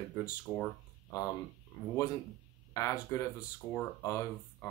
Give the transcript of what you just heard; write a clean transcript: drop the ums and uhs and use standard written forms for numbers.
A good score. Wasn't as good of a score of